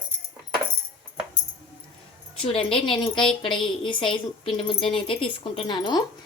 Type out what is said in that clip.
చూడండి, నేను ఇంకా ఇక్కడ ఈ సైజు పిండి ముద్దనైతే తీసుకుంటున్నాను.